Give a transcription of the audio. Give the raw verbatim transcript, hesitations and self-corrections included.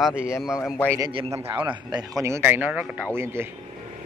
Thì em em quay để anh chị em tham khảo nè. Đây có những cái cây nó rất là trậu nha anh chị.